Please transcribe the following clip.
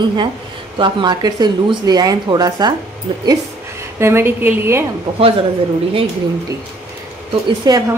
है तो आप मार्केट से लूज़ ले आएँ थोड़ा सा। इस रेमेडी के लिए बहुत ज़्यादा ज़रूरी है ग्रीन टी। तो इसे अब हम